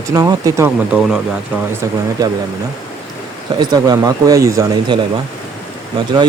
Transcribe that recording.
ကျွန်တော်က TikTok မသုံးတော့ဗျာကျွန်တော် Instagram နဲ့ပြပေးလိုက်မယ်နော်ဆိုတော့ Instagram မှာကိုယ့်ရဲ့ user name ထည့်လိုက်ပါ။နော်ကျွန်တော်